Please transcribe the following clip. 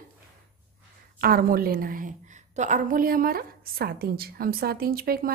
आर्मोल लेना है। तो आर्मोल है हमारा 7 इंच, हम 7 इंच पे एक।